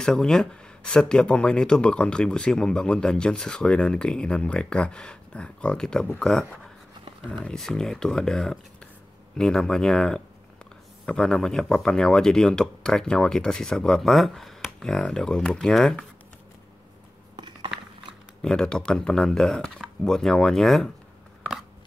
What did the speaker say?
Serunya, setiap pemain itu berkontribusi membangun dungeon sesuai dengan keinginan mereka. Nah, kalau kita buka, nah, isinya itu ada ini namanya apa namanya papan nyawa. Jadi untuk track nyawa kita sisa berapa, ya ada rulebooknya. Ini ada token penanda buat nyawanya.